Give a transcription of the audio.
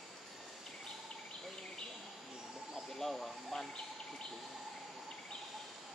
3ថ្ងៃទៀត បុកអប់ទៅលើបានគិតគ្រូ។